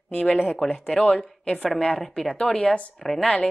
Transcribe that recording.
niveles de colesterol, enfermedades respiratorias, renales.